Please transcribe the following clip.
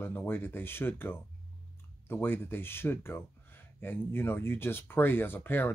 In the way that they should go, the way that they should go. And you just pray as a parent.